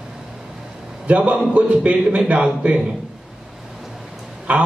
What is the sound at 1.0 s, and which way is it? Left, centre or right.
A man's voice, right.